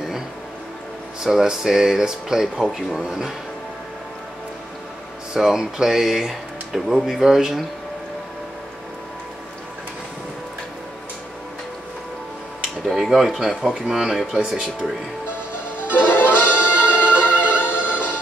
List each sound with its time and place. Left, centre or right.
1.2 s speech: centre
5.3 s speech: centre
12.6 s speech: centre
15.9 s music: left
16.4 s music: right
17.2 s music: left
17.9 s music: right